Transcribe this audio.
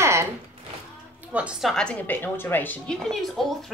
Then I want to start adding a bit more duration. You can use all three.